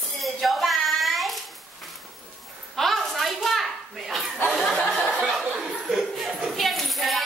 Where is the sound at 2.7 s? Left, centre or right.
Centre.